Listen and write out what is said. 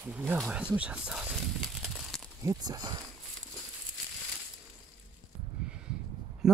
Jawohl, so schaut's aus. Jetzt.